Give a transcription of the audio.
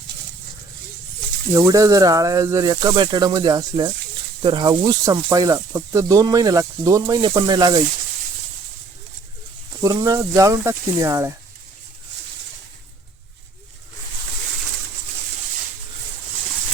एवढ्या जर आळ्या जर एका बॅटाडामध्ये असल्या तर हा ऊस संपायला फक्त 2 महिने 2 महिने पण नाही लागायचे, पूर्ण जाळून टाकतील या आळ्या.